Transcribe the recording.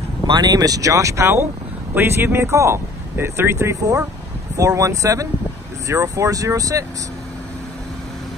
My name is Josh Powell. Please give me a call at 334-417-0406.